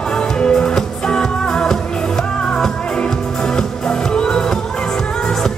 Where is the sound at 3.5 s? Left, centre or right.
Centre.